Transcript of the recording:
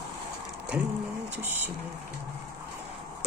달래주시고.